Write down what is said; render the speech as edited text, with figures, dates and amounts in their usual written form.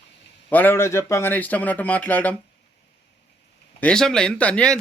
వాడెవడో చెప్పంగానే ఇష్టం ఉన్నట్టు మాట్లాడడం. దేశంలో ఎంత అన్యాయం.